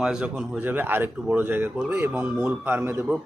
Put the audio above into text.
মাস যখন হয়ে যাবে আর একটু বড় জায়গা করবে এবং মূল ফার্মে দেবো।